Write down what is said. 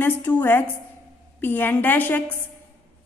2x Pn dash x.